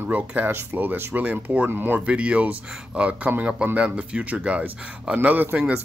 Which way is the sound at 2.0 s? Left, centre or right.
Centre.